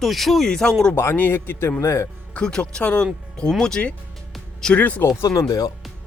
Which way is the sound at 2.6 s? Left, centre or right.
Left.